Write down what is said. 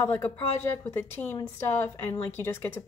Have like a project with a team and stuff, and like you just get to